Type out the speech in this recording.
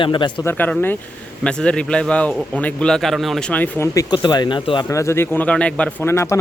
আমরা ব্যস্ততার কারণে মেসেজের রিপ্লাই বা অনেকগুলো কারণে অনেক সময় আমি ফোন পিক করতে পারি না। তো আপনারা যদি কোনো কারণে একবার ফোনে না পান।